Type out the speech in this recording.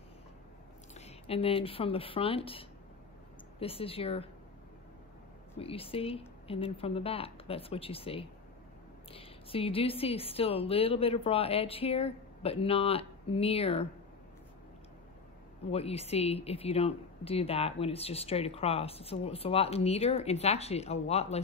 And then from the front, this is what you see. And then from the back, that's what you see. So you do see still a little bit of raw edge here, but not near what you see if you don't do that when it's just straight across. It's a lot neater, and it's actually a lot less